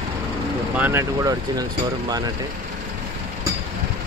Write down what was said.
Bonnet కూడా original showroom బానటే.